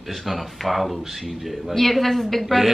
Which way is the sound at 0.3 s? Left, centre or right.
Centre.